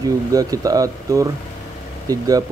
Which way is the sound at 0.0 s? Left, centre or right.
Centre.